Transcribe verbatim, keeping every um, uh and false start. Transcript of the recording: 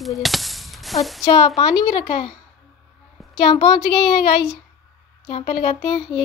वजह से। अच्छा पानी भी रखा है। क्या हम पहुंच गए हैं गाइस? यहाँ पे लगाते हैं ये।